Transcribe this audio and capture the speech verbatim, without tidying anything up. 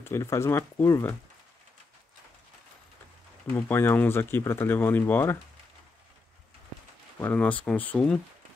Ele faz uma curva. Vou apanhar uns aqui para estar levando embora para o nosso consumo.